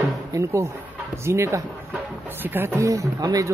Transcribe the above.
इनको जीने का सिखाती है। हमें जो।